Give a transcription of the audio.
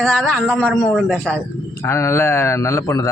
பேசாது, அந்த மருமகளும் பேசாது. ஆனால் நல்ல நல்ல பொண்ணு தான்.